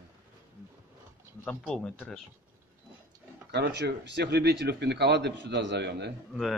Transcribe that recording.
Там полный трэш. Короче, всех любителей пинаколады сюда зовем, да? Да.